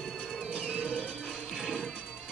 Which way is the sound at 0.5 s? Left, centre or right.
Right.